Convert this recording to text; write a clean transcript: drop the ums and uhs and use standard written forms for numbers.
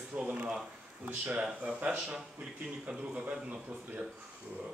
Зареєстрована лише перша поліклініка, друга ведена просто як